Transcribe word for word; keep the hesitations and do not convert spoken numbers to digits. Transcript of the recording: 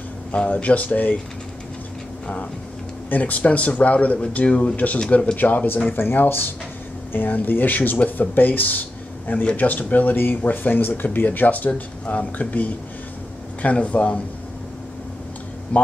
Uh, just a um, inexpensive router that would do just as good of a job as anything else. And the issues with the base and the adjustability were things that could be adjusted, um, could be kind of um,